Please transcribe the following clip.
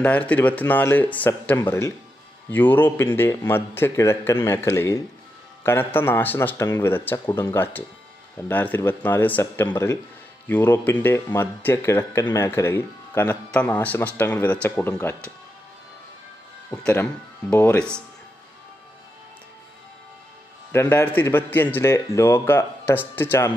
2024 സെപ്റ്റംബറിൽ യൂറോപ്പിന്റെ മധ്യ കിഴക്കൻ മേഖലയിൽ കനത്ത നാശനഷ്ടങ്ങൾ വിതച്ച കൊടുങ്കാറ്റ്. 2024 സെപ്റ്റംബറിൽ യൂറോപ്പിന്റെ മധ്യ കിഴക്കൻ മേഖലയിൽ കനത്ത നാശനഷ്ടങ്ങൾ വിതച്ച കൊടുങ്കാറ്റ്. ഉത്തരം ബോറിസ്. 2025-ലെ ലോക ടെസ്റ്റ്.